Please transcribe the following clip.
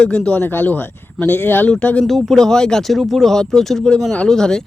কিন্তু অনেক আলু হয়, মানে এই আলুটা কিন্তু উপরে হয়, গাছের উপরে হয়, প্রচুর পরিমাণে আলু ধরে।